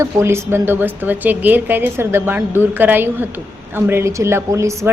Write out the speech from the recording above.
Police બંદોબસ્ત વચ્ચે ગેરકાયદેસર દબાણ દૂર કરાયું હતું. અમરેલી જિલ્લા પોલીસ.